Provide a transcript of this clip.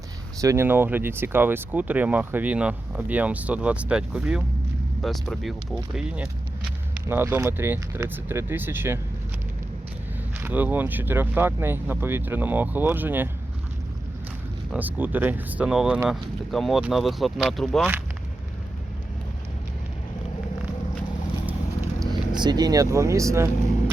Сьогодні на огляді цікавий скутер Yamaha Vino об'ємом 125 кубів, без пробігу по Україні. На одометрі 33 тисячі. Двигун чотирьохтактний на повітряному охолодженні. На скутері встановлена така модна вихлопна труба. Сидіння двомісне.